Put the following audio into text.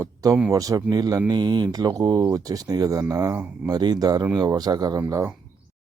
మొత్తం వర్షపు నీళ్ళు అన్నీ ఇంట్లోకి వచ్చేసినాయి కదన్న, మరీ దారుణంగా వర్షాకాలంలో.